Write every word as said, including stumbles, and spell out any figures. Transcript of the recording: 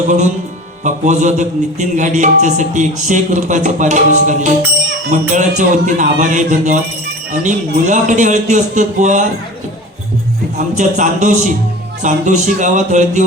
कडून पकवाजवादक नितीन गाडी यांच्यासाठी एकशे एक रुपयाचं पारितोषिक आलेले. मंडळाच्या वतीनं आभार आहे, धन्यवाद. आणि मुलाकडे हळदी असतात बुवा, आमच्या चांदोशी चांदोशी गावात हळदी.